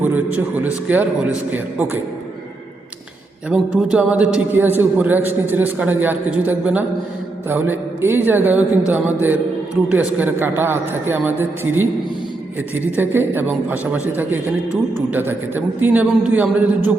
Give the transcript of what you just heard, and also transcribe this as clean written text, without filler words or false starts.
উপরে হচ্ছে whole square, whole square, okay. এবং টু তো আমাদের ঠিকই আছে, উপরে এক্স নিচের এক্স কাটা গিয়ে আর কিছু থাকবে না। তাহলে এই জায়গায়ও কিন্তু আমাদের রুট স্কোয়ার কাটা, আর থাকে আমাদের থ্রি, এ থ্রি থাকে এবং পাশাপাশি থাকে এখানে টু, টুটা থাকে। এবং তিন এবং দুই আমরা যদি যোগ